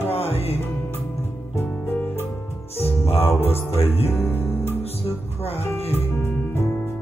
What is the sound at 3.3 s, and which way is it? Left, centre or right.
Music, left.